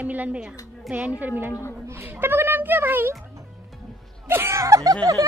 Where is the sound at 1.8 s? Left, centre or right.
Right.